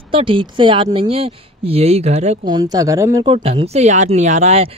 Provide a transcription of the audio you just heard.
तो ठीक से याद नहीं है, यही घर है, कौन सा घर है मेरे को ढंग से याद नहीं आ रहा है।